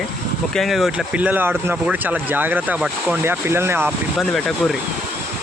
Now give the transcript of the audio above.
ముఖ్యంగా ఇట్లా పిల్లలు ఆడుతున్నప్పుడు కూడా చాలా జాగ్రత్తగా పట్టుకోండి, ఆ పిల్లల్ని ఇబ్బంది పెట్టకూర్రి.